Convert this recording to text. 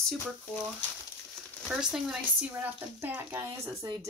Super cool. First thing that I see right off the bat, guys, is they